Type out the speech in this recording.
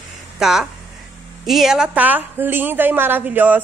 tá? E ela tá linda e maravilhosa.